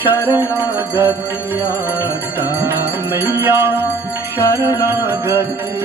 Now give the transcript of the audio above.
शरणागति आता मैया शरणागति।